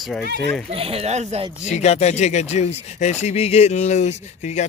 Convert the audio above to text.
Right there. Yeah, that's that. She got that jigger juice, and she be getting loose. You got.